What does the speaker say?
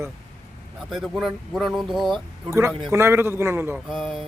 आता इथं गुन्हा गुन्हा नोंद व्हावा एवढी मागणी आहे. कुणाविरोधात गुन्हा नोंदवा?